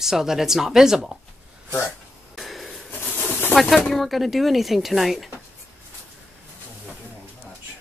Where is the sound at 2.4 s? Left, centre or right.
Centre.